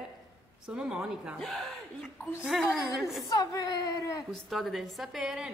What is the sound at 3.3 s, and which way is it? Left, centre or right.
Speech, left.